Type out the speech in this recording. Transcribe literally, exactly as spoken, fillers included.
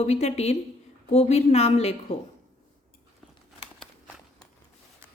কবিতাটির কবির নাম লেখো।